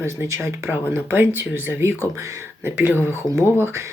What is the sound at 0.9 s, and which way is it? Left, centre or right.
Speech, right.